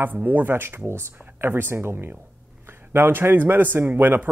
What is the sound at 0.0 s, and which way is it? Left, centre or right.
Speech, right.